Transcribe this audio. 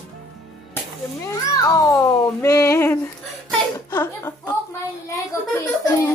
You missed? Oh man. You broke my Lego pieces.